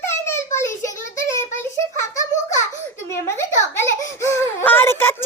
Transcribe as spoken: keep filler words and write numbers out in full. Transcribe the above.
Nail polish, এগুলো তো nail পলিশের ফাঁকা মুখা। তুমি আমাকে ঠকালে। আরে।